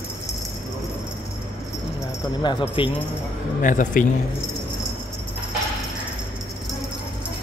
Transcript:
ตัวนี้แมวสฟิงค์แมวสฟิงค์